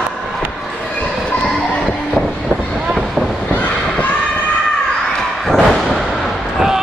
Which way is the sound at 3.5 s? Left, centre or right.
Left.